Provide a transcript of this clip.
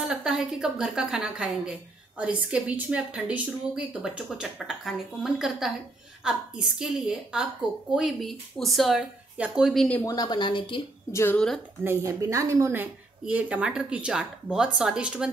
लगता है कि कब घर का खाना खाएंगे, और इसके बीच में अब ठंडी शुरू हो गई तो बच्चों को चटपटा खाने को मन करता है। अब इसके लिए आपको कोई भी उसड़ या कोई भी निमोना बनाने की ज़रूरत नहीं है। बिना निमोने ये टमाटर की चाट बहुत स्वादिष्ट बनती।